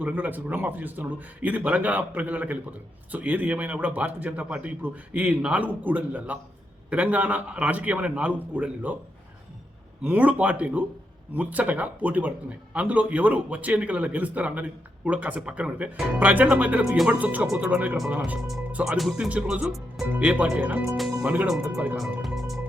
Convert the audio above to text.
2 లక్షలు రుణమాఫీ చేస్తున్నాడు. ఇది బలంగా ప్రజలకి వెళ్ళిపోతుంది. సో ఏది ఏమైనా కూడా భారతీయ జనతా పార్టీ ఇప్పుడు ఈ 4 కూడళ్ళల్లా, తెలంగాణ రాజకీయమైన 4 కూడళ్ళలో 3 పార్టీలు ముచ్చటగా పోటీ పడుతున్నాయి. అందులో ఎవరు వచ్చే ఎన్నికలలో గెలుస్తారు అన్నది కూడా కాసేపు పక్కన పెడితే ప్రజల మధ్యలో ఎవరు చొచ్చుకపోతాడు అనేది ఇక్కడ ప్రధాన అంశం. సో అది గుర్తించిన రోజు ఏ పార్టీ అయినా మనుగడ ఉంటుంది 10 కాలం పాటు.